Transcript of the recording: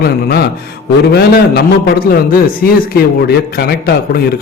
என்னன்னா, ஒருவேளை நம்ம படத்தில் வந்து சிஎஸ்கே உடைய கனெக்டாக கூட இருக்கலாம்.